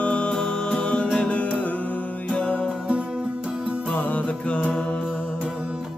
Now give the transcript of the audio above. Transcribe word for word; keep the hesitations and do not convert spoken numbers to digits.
Alleluia, Father, come.